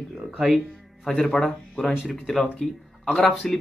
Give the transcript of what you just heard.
खाई, फजर पढ़ा, कुरान शरीफ की तिलावत की। अगर आप स्लीप।